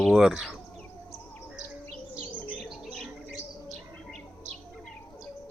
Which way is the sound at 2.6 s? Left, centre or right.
Centre.